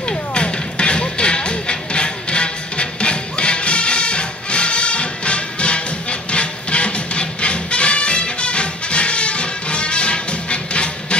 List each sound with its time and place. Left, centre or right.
0.1 s music: left